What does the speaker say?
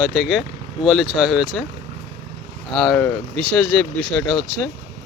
থেকে পূবালী 6 হয়েছে। আর বিশেষ যে বিষয়টা হচ্ছে,